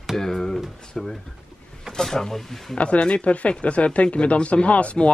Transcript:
Ska vi ta fram och Alltså den är ju perfekt. Alltså jag tänker med de som har små.